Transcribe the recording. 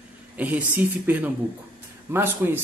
Em Recife, Pernambuco, mais conhecido.